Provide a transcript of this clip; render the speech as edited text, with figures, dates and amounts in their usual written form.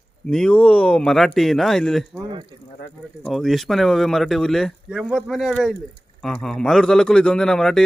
ನೀವು ಮರಾಠಿನಾ ಇಲ್ಲಿ? ಹೌದು. ಎಷ್ಟು ಮನೆ ಅವೆ ಮರಾಠಿ ಇಲ್ಲಿ? 80 ಮನೆ ಅವೆ ಇಲ್ಲಿ. ಹಾಂ ಹಾಂ ಮಾಲೂರು ತಾಲೂಕಲ್ಲಿ ಇದೊಂದೇನಾ ಮರಾಠಿ?